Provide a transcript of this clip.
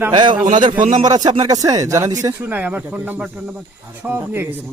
ওনাদের phone number আছে আপনার কাছে জানা দিছে? কিছু নাই, আমার phone number tone number সব নিয়ে গেছে।